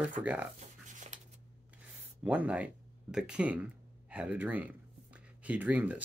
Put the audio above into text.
Forgot. One night, the king had a dream. He dreamed that